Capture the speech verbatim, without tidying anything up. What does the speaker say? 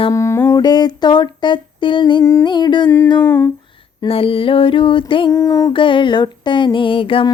നമ്മുടെ തോട്ടത്തിൽ നിന്നിടുന്നു നല്ലൊരു തെങ്ങുകളൊട്ടനേകം.